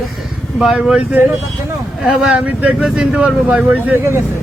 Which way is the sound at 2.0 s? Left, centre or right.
Centre.